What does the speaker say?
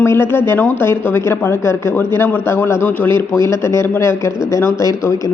நம்ம இல்லத்தில் தினமும் தயிர் துவைக்கிற பழக்கம் இருக்குது. ஒரு தினம் ஒரு தகவல் அதுவும் சொல்லியிருப்போம். இல்லத்தை நேர்மறையாக வைக்கிறதுக்கு தினம் தயிர் துவைக்கணும்.